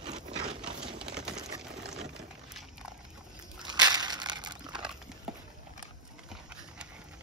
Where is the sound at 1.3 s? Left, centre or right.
Centre.